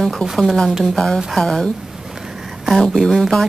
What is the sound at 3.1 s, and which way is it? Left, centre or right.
Speech, centre.